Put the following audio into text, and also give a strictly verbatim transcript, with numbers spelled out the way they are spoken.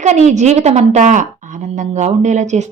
ఇక నీ జీవితమంతా ఆనందంగా ఉండేలా చేస్తుంది.